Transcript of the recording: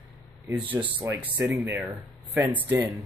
is just like sitting there, fenced in.